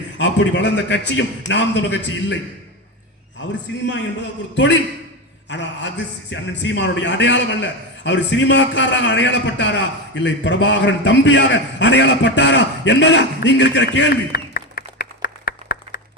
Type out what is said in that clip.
அப்படி வளர்ந்த கட்சியும் நாம் தமிழர் கட்சி இல்லை. அவர் சினிமா என்பது ஒரு தொழில். ஆனால் அது அண்ணன் சீமானுடைய அடையாளம் அல்ல. அவர் சினிமாக்காரராக அடையாளப்பட்டாரா இல்லை பிரபாகரன் தம்பியாக அடையாளப்பட்டாரா என்பதுதான் இங்க இருக்கிற கேள்வி.